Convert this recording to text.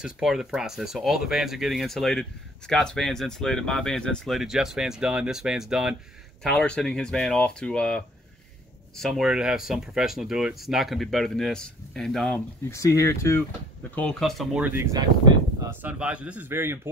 This is part of the process. So all the vans are getting insulated. Scott's van's insulated, my van's insulated, Jeff's van's done, this van's done. Tyler's sending his van off to somewhere to have some professional do it. It's not going to be better than this. And you can see here too, Nicole custom ordered the exact fit sun visor. This is very important.